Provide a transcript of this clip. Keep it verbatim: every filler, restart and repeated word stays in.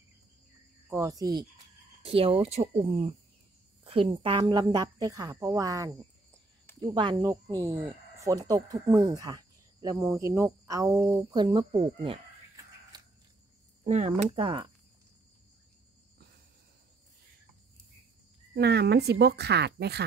ก็สิ เขียวชอุ่ม ขึ้นตามลำดับเด้อค่ะ เพราะว่า อยู่บ้านนกนี่ฝนตกทุกมื้อค่ะ แล้วหม่องที่นกเอาเพิ่นมาปลูกเนี่ย น้ำมันก็ น้ำมันสิบ่ขาดไหมคะ